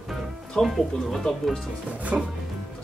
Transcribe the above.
タンポポの綿帽子とかさ。